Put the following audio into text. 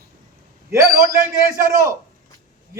ఏ రోడ్లు అయితే వేశారో.